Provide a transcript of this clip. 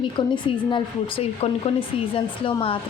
ఇవి కొన్ని seasonal fruits. ఇవి కొన్ని కొన్ని సీజన్స్లో మాత్రమే.